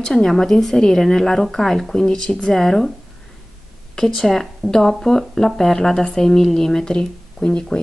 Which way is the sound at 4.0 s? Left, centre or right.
Centre.